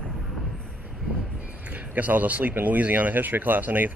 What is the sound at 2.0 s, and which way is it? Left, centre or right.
Speech, right.